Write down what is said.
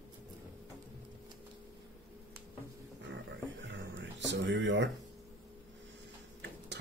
Alright, so here we are.